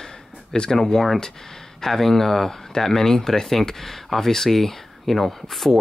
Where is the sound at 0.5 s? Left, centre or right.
Left.